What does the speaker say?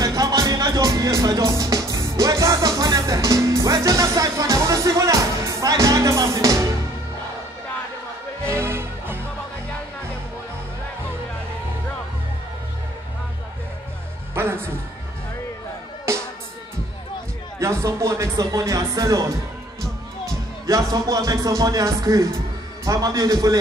Come on in a jump, yes, I jump. Where Gaza for them there? Where genocide for them? Wanna see what that? My God, them have it. Balance it. You have some boy make some money and sell out. You have some boy make some money and scream. I'm a beautiful.